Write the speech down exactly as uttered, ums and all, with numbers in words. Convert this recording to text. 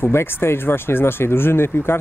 Backstage właśnie z naszej drużyny piłkarskiej.